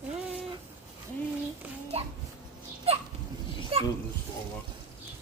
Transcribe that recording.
This all up.